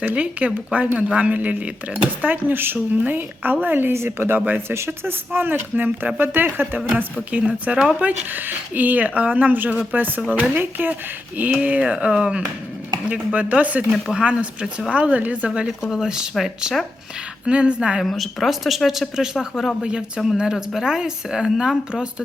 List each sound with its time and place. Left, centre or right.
0.0 s a woman's voice: right
4.4 s a woman's voice: right
4.7 s a woman's voice: right
8.3 s a woman's voice: right
11.6 s a woman's voice: right
15.8 s a woman's voice: centre
17.4 s a woman's voice: centre
18.0 s a woman's voice: centre